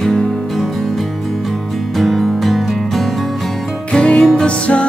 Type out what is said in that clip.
Came the sun.